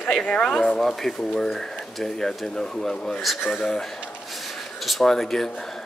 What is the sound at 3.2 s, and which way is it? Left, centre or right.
Speech, centre.